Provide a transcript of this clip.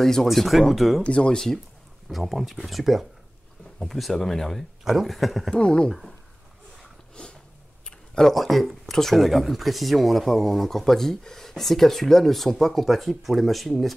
Ils ont réussi. C'est très goûteux. Ils ont réussi. J'en prends un petit peu. Tiens. Super. En plus, ça va pas m'énerver. Ah non? Non, non, non. Alors, et attention, une précision, on l'a encore pas dit. Ces capsules-là ne sont pas compatibles pour les machines.